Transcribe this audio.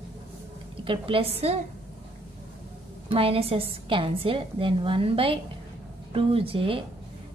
ఇక్కడ plus minus s cancel, then 1 by 2 j.